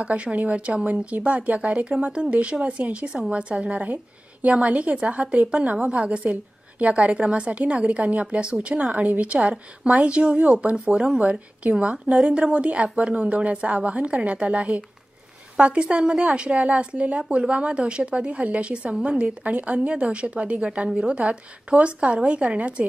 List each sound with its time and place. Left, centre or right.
0.0 s a woman's voice: right
9.5 s speech: centre
10.6 s a woman's voice: right
11.0 s speech: centre
11.7 s a woman's voice: right
12.1 s speech: centre
12.5 s a woman's voice: right
16.1 s a woman's voice: centre
22.3 s a woman's voice: right